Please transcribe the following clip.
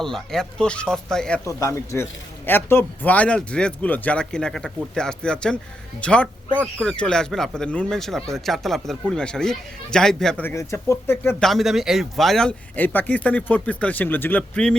আল্লাহ, এত সস্তায় এত দামি ড্রেস, এত ভাইরাল ড্রেসগুলো যারা কেনাকাটা করতে আসতে যাচ্ছেন ঝটপট করে চলে আসবেন আপনাদের নূর ম্যানশন, আপনাদের চারতলা, আপনাদের পূর্ণিমা শাড়ি। জাহিদ ভাই আপনাদেরকে দিচ্ছে প্রত্যেকটা দামি দামি এই ভাইরাল এই পাকিস্তানি 4 পিস কালেকশনগুলো, যেগুলো প্রিমিয়াম।